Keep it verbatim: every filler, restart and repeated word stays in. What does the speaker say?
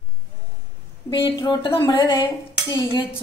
Beetroot നമ്മൾ ഇതേ ചീകി വെച്ചു.